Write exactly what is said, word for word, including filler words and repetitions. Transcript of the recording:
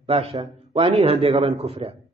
باشە وانی هەندێک ئەڵێن کوفرە.